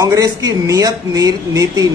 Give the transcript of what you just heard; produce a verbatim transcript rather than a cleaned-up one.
कांग्रेस की नियत नीति।